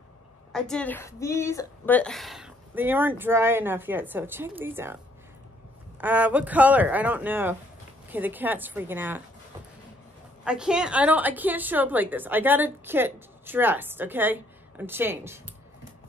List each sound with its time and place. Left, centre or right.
0.5 s a woman's voice: centre
5.9 s a woman's voice: centre
10.4 s a woman's voice: centre